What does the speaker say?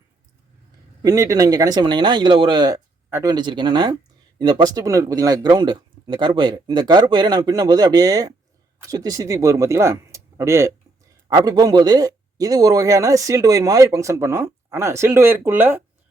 பின்னிட்டு நீங்கள் கனெக்ஷன் பண்ணிங்கன்னா இதில் ஒரு அட்வான்டேஜ் இருக்குது. என்னென்னா, இந்த ஃபஸ்ட்டு பின் இருக்குது பார்த்தீங்களா, கிரவுண்டு, இந்த கருப்பு வயர். இந்த கருப்பு வயரை நம்ம பின்னும்போது அப்படியே சுற்றி சுற்றி போயிடும் பார்த்தீங்களா? அப்படியே அப்படி போகும்போது இது ஒரு வகையான சீல்டு ஒயர் மாதிரி ஃபங்க்ஷன் பண்ணும். ஆனால் சீல்டு ஒயருக்குள்ளே